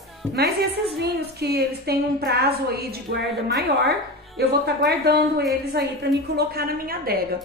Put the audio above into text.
Mas esses vinhos que eles têm um prazo aí de guarda maior, eu vou estar guardando eles aí pra me colocar na minha adega.